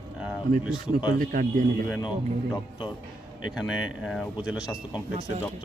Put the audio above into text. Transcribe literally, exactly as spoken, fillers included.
আমি প্রশ্ন করলে কাট দিয়ে নেবে। ইউএনও, ডক্টর, এখানে আহ, উপজেলা স্বাস্থ্য কমপ্লেক্সের ডক্টর।